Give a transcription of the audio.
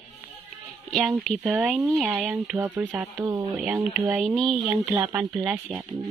Yang di bawah ini ya yang 21, yang dua ini yang 18 ya teman.